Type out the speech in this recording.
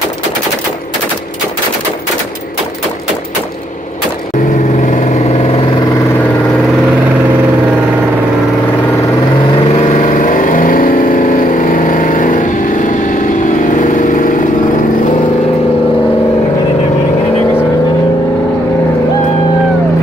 Get in there, buddy. Get in there. Get some video.